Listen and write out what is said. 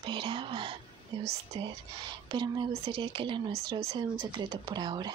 Esperaba de usted, pero me gustaría que lo nuestro sea un secreto por ahora.